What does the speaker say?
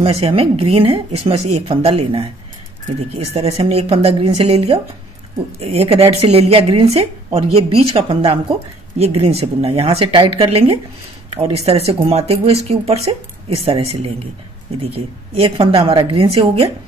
इसमें से हमें ग्रीन है, इसमें से एक फंदा लेना है। ये देखिए इस तरह से हमने एक फंदा ग्रीन से ले लिया, एक रेड से ले लिया ग्रीन से, और ये बीच का फंदा हमको ये ग्रीन से बुनना है। यहाँ से टाइट कर लेंगे और इस तरह से घुमाते हुए इसके ऊपर से इस तरह से लेंगे। ये देखिए एक फंदा हमारा ग्रीन से हो गया।